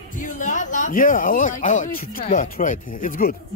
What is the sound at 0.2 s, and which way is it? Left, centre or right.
Speech, left.